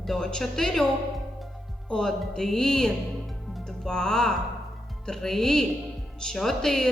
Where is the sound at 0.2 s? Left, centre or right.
Centre.